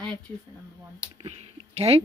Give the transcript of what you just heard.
I have two for number one. Okay.